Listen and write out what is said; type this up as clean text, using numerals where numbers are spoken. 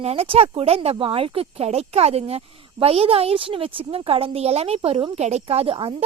நினைச்சா கூட இந்த வாழ்க்கை கிடைக்காதுங்க. வயதாயிருச்சுன்னு வச்சுக்கோங்க, கடந்த இளமை பருவம் கிடைக்காது. அந்த